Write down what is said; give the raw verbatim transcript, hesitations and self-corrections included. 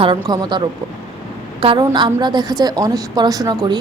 ধারণ ক্ষমতার ওপর। কারণ আমরা দেখা যায় অনেক পড়াশোনা করি।